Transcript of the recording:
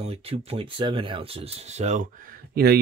Only 2.7 ounces. So, you know,